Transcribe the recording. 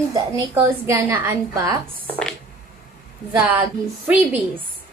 Nicole's gonna unbox the freebies.